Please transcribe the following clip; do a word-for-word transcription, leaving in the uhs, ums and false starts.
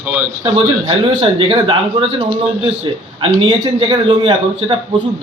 তা বলছেন ভ্যালুয়েশন যেখানে দান করেছেন অন্য উদ্দেশ্যে আর নিয়েছেন যেখানে জমি এখন, সেটা প্রচুর।